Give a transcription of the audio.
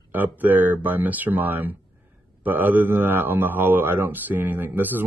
Up there by Mr. Mime. But other than that, on the holo, I don't see anything. This is